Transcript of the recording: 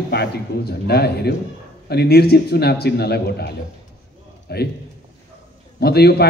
पार्टीको झन्डा हेऱ्यौँ अनि निर्जीव चुनाव चिन्हलाई भोट हाल्यौँ है। म त यो।